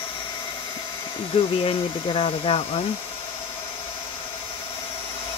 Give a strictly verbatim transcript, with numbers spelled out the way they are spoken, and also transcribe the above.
Gooby I need to get out of that one.